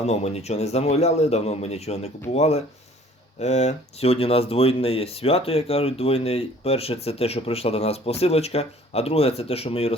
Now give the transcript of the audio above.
Давно ми нічого не замовляли, давно ми нічого не купували. Сьогодні у нас двойне свято, як кажуть, двойне. Перше — це те, що прийшла до нас посилочка, а друге — це те, що ми її.